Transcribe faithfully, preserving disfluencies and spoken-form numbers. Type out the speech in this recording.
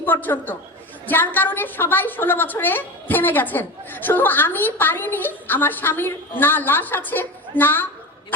পর্যন্ত, যার কারণে সবাই ষোলো বছরে থেমে গেছেন। শুধু আমি পারিনি, আমার স্বামীর না লাশ আছে না।